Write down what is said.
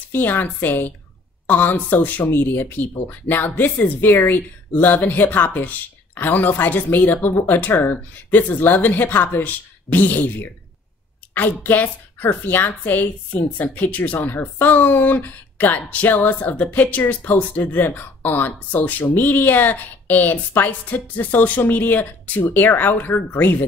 Fiance on social media, people. Now, this is very love and hip hop-ish. I don't know if I just made up a term. This is love and hip hop-ish behavior. I guess her fiance seen some pictures on her phone, got jealous of the pictures, posted them on social media, and Spice took to social media to air out her grievances.